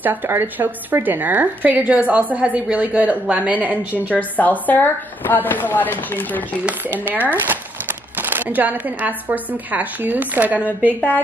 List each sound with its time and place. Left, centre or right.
0.0 s speech: right
4.4 s speech: left
7.2 s speech: right